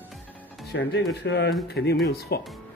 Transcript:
选这个车肯定没有错。